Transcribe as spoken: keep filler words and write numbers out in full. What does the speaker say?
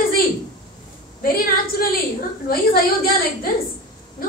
Is he? Very naturally. Huh? Why is Ayodhya like this? No.